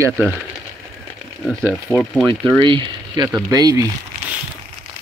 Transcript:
Got the, that's that 4.3. You got the baby.